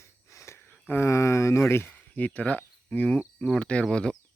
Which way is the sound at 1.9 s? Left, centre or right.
Left.